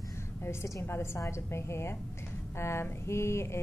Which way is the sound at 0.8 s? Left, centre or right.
Left.